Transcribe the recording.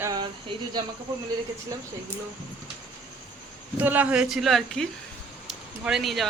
আর এই যে জামা কাপড় মেলে রেখেছিলাম সেগুলো তোলা হয়েছিল আর কি, ঘরে নিয়ে যাওয়া।